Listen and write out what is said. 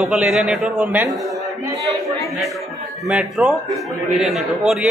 Local area network और main metro area network. और ये।